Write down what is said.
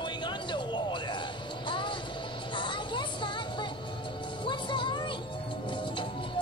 Going underwater. I guess not, but what's the hurry?